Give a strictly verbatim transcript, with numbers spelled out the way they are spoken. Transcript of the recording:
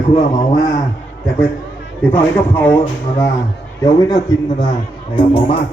ครัวเหมามาจะไปติดต่อให้กับเขามาว่าเดี๋ยววิน่ากินมานะครับเหมามา